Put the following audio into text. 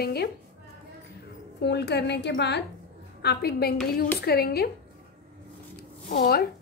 Fold करने के बाद आप एक बैंगल यूज़ करेंगे और।